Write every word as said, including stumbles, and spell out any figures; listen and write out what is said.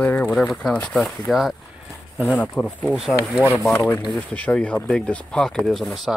Whatever kind of stuff you got. And then I put a full-size water bottle in here just to show you how big this pocket is on the side.